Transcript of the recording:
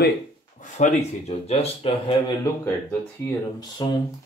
હવે ફરીથી જો, just have a look at the theorem. શું?